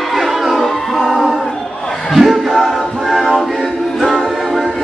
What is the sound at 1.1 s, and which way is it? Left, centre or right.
Choir, centre.